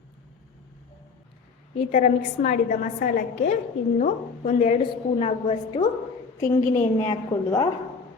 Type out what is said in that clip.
ಈ ಥರ ಮಿಕ್ಸ್ ಮಾಡಿದ ಮಸಾಲಕ್ಕೆ ಇನ್ನು ಒಂದೆರಡು ಸ್ಪೂನ್ ಆಗುವಷ್ಟು ತೆಂಗಿನ ಎಣ್ಣೆ ಹಾಕ್ಕೊಳ್ಳುವ.